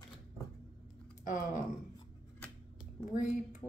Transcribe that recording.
Reap.